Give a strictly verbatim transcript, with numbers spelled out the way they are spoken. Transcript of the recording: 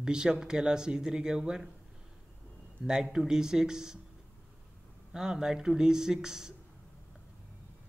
Bishop खेला सी three के ऊपर, night to D six, हाँ, night to D six.